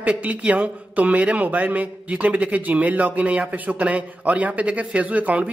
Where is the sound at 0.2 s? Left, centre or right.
Right.